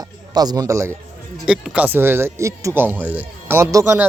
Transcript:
5 ঘন্টা লাগে, একটু কাছে হয়ে যায়, একটু কম হয়ে যায়। আমার দোকানে।